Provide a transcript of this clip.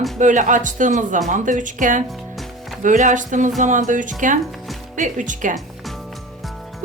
Böyle açtığımız zaman da üçgen, böyle açtığımız zaman da üçgen ve üçgen.